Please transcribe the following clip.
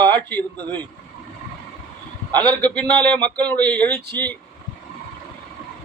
ஆட்சி இருந்தது. அதற்கு பின்னாலே மக்களுடைய எழுச்சி.